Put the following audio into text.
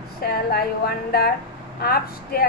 Shall I wander upstair?